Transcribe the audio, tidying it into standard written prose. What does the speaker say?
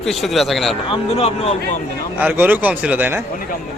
Piece শুধু বেচা কেনা হলো। আমদানিও আপনি অল্প আমদানি। আর গরু কম ছিল, তাই না? অনেক আমদানি।